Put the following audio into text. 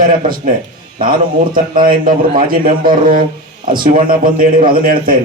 ಬೇರೆ ಪ್ರಶ್ನೆ. ನಾನು ಮೂರ್ತಣ್ಣ, ಇನ್ನೊಬ್ರು ಮಾಜಿ ಮೆಂಬರು ಶಿವಣ್ಣ ಬಂದು ಹೇಳಿದ್ರು, ಅದನ್ನ ಹೇಳ್ತಾ ಇಲ್ಲ.